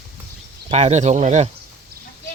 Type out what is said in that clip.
พายเอาเด้อทงหน่อยเด้อ